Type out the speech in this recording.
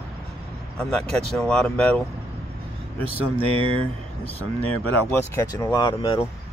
I'm not catching a lot of metal. There's some there, but I was catching a lot of metal.